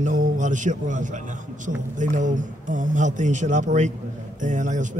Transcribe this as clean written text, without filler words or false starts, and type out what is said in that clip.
Know how the ship runs right now, so they know how things should operate. And I